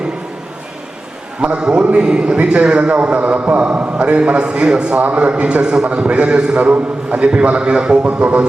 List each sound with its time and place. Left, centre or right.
1.4 s a man's voice: centre
3.2 s a man's voice: right
6.6 s a man's voice: right